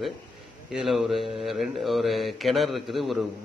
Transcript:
இதில் ஒரு கிணறு இருக்குது, ஒரு.